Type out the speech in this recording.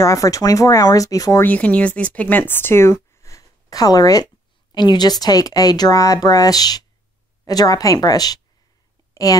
Dry for 24 hours before you can use these pigments to color it. And you just take a dry brush, a dry paintbrush, and